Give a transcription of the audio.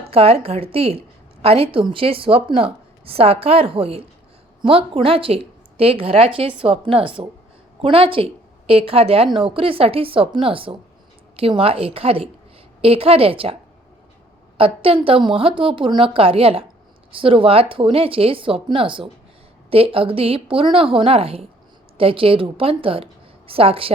चमत्कार घडतील आणि तुमचे स्वप्न साकार होईल. मग कुणाचे ते घराचे स्वप्न असो, कुणाचे एखाद्या नोकरीसाठी स्वप्न असो किंवा एखाद्याच्या अत्यंत महत्त्वपूर्ण कार्याला सुरुवात होण्याचे स्वप्न असो, ते अगदी पूर्ण होणार आहे. त्याचे रूपांतर साक्षात.